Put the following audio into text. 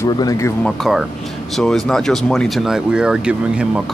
We're going to give him a car. So it's not just money tonight. We are giving him a